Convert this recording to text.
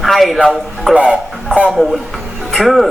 ให้เรากรอกข้อมูลชื่อ